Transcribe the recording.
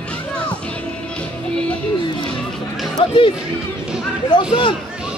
Baptiste, mets-la au sol.